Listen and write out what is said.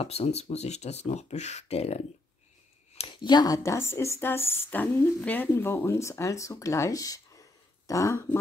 Sonst muss ich das noch bestellen. Ja, das ist das. Dann werden wir uns also gleich da mal.